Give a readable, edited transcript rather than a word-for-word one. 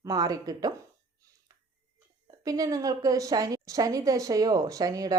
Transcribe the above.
മാറിക്കിട്ടും. പിന്നെ നിങ്ങൾക്ക് ശനിദശയോ ശനിയുടെ